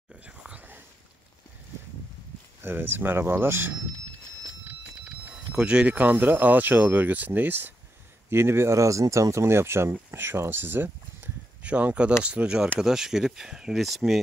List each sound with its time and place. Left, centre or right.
0.5 s a sound: right
2.6 s speech: right
5.3 s speech: centre; by 7.7 s right
8.3 s speech: right
8.7 s speech: right
11.6 s speech: right; by 14.2 s centre